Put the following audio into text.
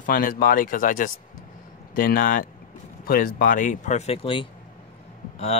Find his body because I just did not put his body perfectly.